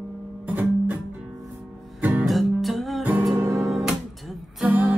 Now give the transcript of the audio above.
哒哒哒哒。